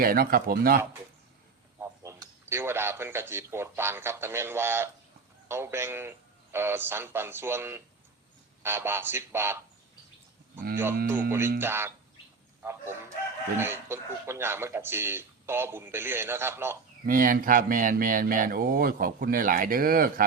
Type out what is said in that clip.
อยๆเนาะครับผมเนาะ ครับผม ครับผม เทวดาเพิ่นก็สิโปรดปรานครับ ถ้าแม่นว่าเฮาแบ่งสรรปันส่วน 5 บาท 10 บาท หยอดตู้บริจาค ครับผม ให้คนทุกข์คนยากมันก็สิต่อบุญไปเรื่อยนะครับเนาะ แม่นครับ แม่น แม่น แม่น โอ้ย ขอบคุณหลายๆ เด้อครั